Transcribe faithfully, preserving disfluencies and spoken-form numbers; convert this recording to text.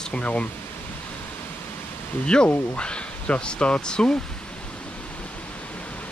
Drumherum. Jo, das dazu.